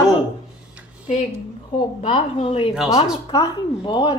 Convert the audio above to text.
Roubaram, levaram o carro embora.